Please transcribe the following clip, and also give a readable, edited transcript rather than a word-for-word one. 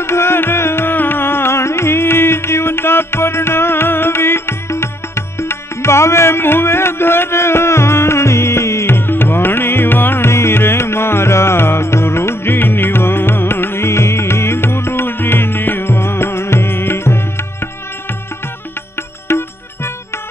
ઘર આણી, જીવતા પરણાવી બાવે મુવે ઘર આણી. વાણી વાણી રે મારા ગુરુજીની વાણી, ગુરુજીની વાણી.